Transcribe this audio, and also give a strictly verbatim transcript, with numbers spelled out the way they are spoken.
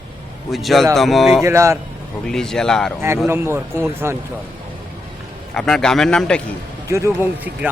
উজ্জ্বলতম হুগলি জেলার হুগলি জেলার এক নম্বর কুমোরসা অঞ্চল। আপনার গ্রামের নামটা কি? যদুবংশী গ্রাম।